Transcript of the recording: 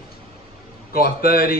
Got a 30.